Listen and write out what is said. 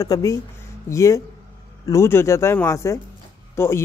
कभी ये लूज हो जाता है वहाँ से, तो।